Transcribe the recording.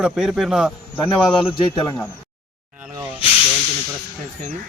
పేరు పేరున ధన్యవాదాలు. జై తెలంగాణ. 4వ జయంతిని పురస్కరించుకుని.